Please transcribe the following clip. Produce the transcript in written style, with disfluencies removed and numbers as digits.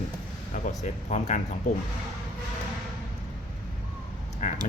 แล้วกดเซตพร้อมกัน 2 ปุ่ม มัน